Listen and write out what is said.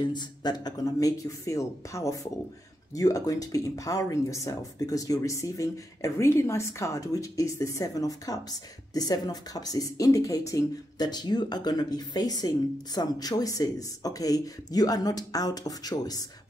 That are going to make you feel powerful. You are going to be empowering yourself because you're receiving a really nice card, which is the Seven of Cups. The Seven of Cups is indicating that you are going to be facing some choices, okay? You are not out of choice.